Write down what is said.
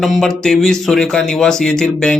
Number 23 Surekha निवास येथील bank.